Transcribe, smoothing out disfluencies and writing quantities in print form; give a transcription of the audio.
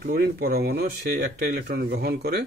Chlorine পরমাণু সেই একটা ইলেকট্রন গ্রহণ করে।